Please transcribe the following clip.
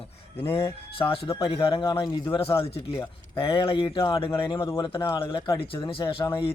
ഇതിന് ശാശ്വത പരിഹാരം കാണാൻ ഇതുവരെ സാധിച്ചിട്ടില്ല. പേ ഇളകിയിട്ട് ആടുകളെയും അതുപോലെ തന്നെ ആളുകളെ കടിച്ചതിന് ശേഷമാണ് ഈ